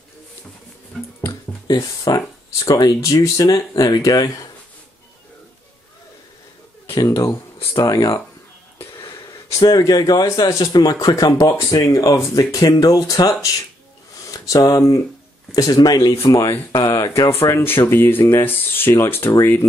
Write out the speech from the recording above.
If that's got any juice in it, there we go. Kindle starting up. So there we go, guys, that's just been my quick unboxing of the Kindle Touch. So this is mainly for my girlfriend. She'll be using this. She likes to read.